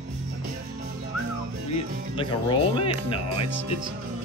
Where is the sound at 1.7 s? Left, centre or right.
Centre.